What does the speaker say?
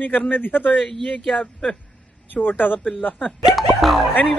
नहीं करने दिया, तो ये क्या छोटा सा पिल्ला। एनीवे।